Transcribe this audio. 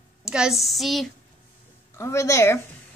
You guys see over there?